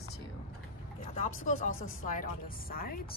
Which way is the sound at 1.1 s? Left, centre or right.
Left.